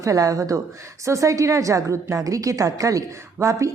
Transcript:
ફેલાયો હતો. સોસાયટીના જાગૃત નાગરિકે તાત્કાલિક વાપી.